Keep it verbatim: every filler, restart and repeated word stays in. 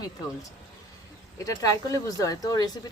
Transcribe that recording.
মিথ্যে বলছি। এটা ট্রাই করলে বুঝতে পারে। তো রেসিপি।